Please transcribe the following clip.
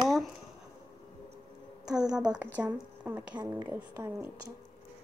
Tadına bakacağım ama kendim göstermeyeceğim.